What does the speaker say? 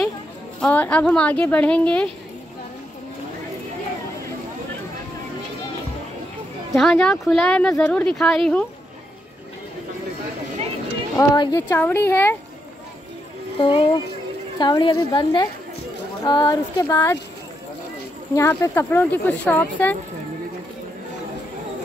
और अब हम आगे बढ़ेंगे। जहाँ जहाँ खुला है मैं ज़रूर दिखा रही हूँ। और ये चावड़ी है, तो चावड़ी अभी बंद है। और उसके बाद यहाँ पे कपड़ों की कुछ शॉप्स हैं।